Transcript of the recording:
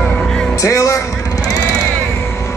Taylor.